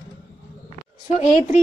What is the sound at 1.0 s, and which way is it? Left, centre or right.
Speech, left.